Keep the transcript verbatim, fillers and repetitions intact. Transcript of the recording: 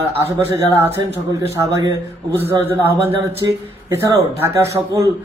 আশেপাশে যারা আছেন সকলকে শাহবাগে উপস্থিত হওয়ার জন্য আহ্বান জানাচ্ছি। এছাড়াও ঢাকার সকল।